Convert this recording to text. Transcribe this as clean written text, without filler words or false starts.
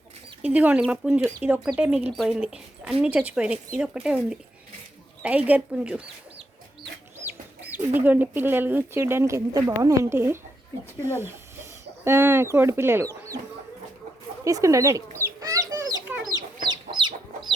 ఇదిగోండి మా పుంజు, ఇది ఒక్కటే మిగిలిపోయింది, అన్నీ చచ్చిపోయినాయి, ఇది ఒక్కటే ఉంది టైగర్ పుంజు. ఇదిగోండి పిల్లలు చూడడానికి ఎంత బాగున్నాయంటే. పిచ్చి పిల్లలు. కోడి పిల్లలు. తీసుకుంటా డాడీ.